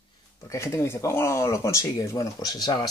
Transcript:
Porque hay gente que me dice, ¿cómo lo consigues? Bueno, pues es a base